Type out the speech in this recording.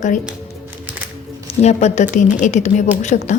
या पद्धतीने येथे तुम्ही बघू शकता.